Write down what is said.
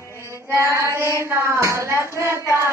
जागे नौलख।